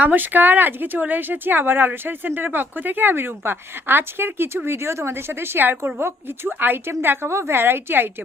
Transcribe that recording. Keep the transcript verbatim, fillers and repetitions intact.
নমস্কার, আজকে চলে এসেছি আবার আলো শাড়ি সেন্টারের পক্ষ থেকে, আমি রুম্পা। আজকের কিছু ভিডিও তোমাদের সাথে শেয়ার করব, কিছু আইটেম দেখাবো, ভ্যারাইটি আইটেম।